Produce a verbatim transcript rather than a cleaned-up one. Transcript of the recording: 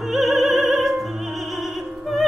(no speech)